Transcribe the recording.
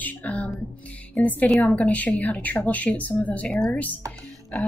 In this video, I'm going to show you how to troubleshoot some of those errors.